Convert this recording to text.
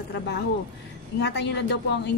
Trabaho. Ingatan niyo lang daw po ang